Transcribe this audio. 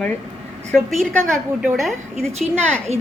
So பீர்க்கங்காய் கூட்டோட இது சின்ன.